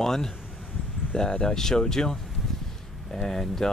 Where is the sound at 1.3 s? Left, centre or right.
Centre.